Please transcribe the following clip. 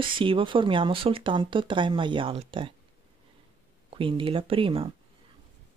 Successivo formiamo soltanto 3 maglie alte, quindi la prima,